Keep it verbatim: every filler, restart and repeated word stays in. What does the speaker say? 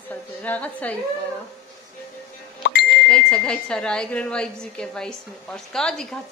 რაღაცა იპოვა. გაიცა, გაიცა რა, ეგრე რო აიბზიკება ის მიყვარს. გადი, გადი.